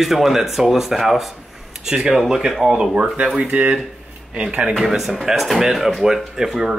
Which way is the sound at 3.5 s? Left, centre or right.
Right.